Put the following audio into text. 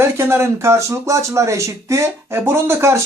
Kenarın karşılıklı açıları eşitti. Bunun da karşı